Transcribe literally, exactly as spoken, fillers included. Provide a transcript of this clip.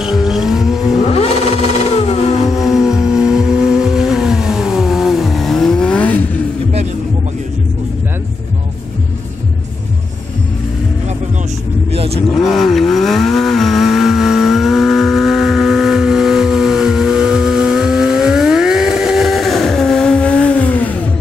Niepewnie ten chłopak jeździ, chuj. Ten? No. Nie ma pewności. Widać, że kurwa.